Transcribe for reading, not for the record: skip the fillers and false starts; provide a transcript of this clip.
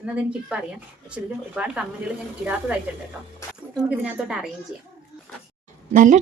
എന്നത് എനിക്കിപ്പോൾ അറിയാം. പക്ഷെ ഇതിൽ ഒരുപാട് കമ്മലുകൾ ഞാൻ ഇടാത്തതായിട്ടുണ്ട് കേട്ടോ. നമുക്ക് ഇതിനകത്തോട്ട് അറേഞ്ച് ചെയ്യാം. നല്ല.